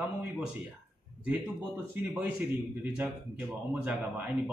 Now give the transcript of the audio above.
Tamo gosiya. Jehetu bo to chini bagwi se rijak hinkhe ba omo jaga ba aini.